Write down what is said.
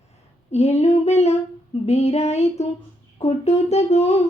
ಎಳ್ಳು ಬೆಲ್ಲ ಬೀರಾಯಿತು ಕೊಟ್ಟು ತಗೋ.